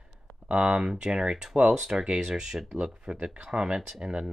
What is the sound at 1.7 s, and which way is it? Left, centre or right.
Speech, centre.